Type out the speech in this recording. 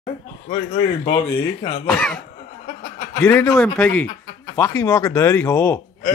Look at him, Bobby, he can't look. Get into him, Peggy. Fuck him like a dirty whore.